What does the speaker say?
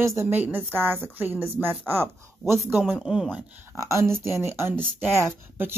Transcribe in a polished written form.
Where's the maintenance guys to clean this mess up? What's going on? I understand they understaffed, but